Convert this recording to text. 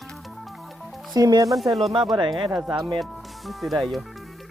4 เมตรมันใส่รถมาบ่ได้ไง ถ้า 3 เมตรมันสิได้อยู่